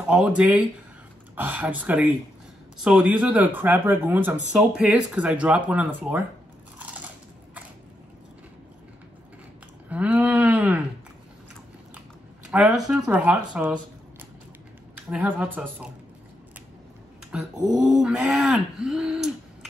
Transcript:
All day. I just gotta eat. So these are the crab rangoons. I'm so pissed because I dropped one on the floor. I asked them for hot sauce. They have hot sauce though. Oh man.